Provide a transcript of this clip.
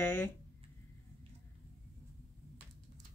Okay.